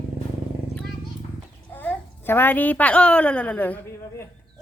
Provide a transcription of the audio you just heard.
สบายดีป้าโอ้เลยเลยเลย